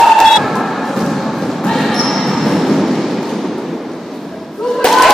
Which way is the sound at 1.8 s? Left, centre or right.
Centre.